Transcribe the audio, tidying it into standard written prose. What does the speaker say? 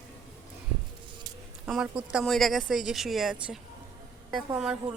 আমার কুত্তা মইরা গেছে, এই যে শুয়ে আছে। দেখো আমার।